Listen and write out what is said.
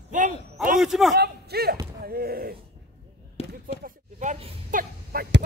Vamos! A última! Vamos, tira! Aê! Eu vi que foi pra... Vai, vai, vai!